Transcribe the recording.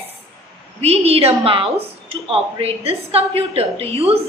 We need a mouse to operate this computer, to use